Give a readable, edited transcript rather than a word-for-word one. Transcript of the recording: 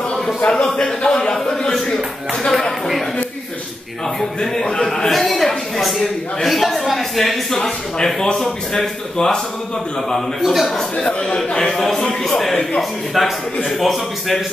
Το καλό θέλει όλοι, αυτό είναι το σίγουρο. Αφού δεν είναι επίθεση. Εφόσον πιστεύεις το άσο, εγώ δεν το αντιλαμβάνομαι. Εφόσον πιστεύεις, εντάξει, εφόσον πιστεύεις.